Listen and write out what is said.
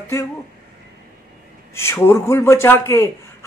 हो, शोरगुल मचा के।